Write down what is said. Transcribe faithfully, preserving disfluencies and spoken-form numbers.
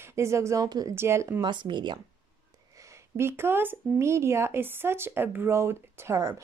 Les exemples ديال mass media. Because media is such a broad term.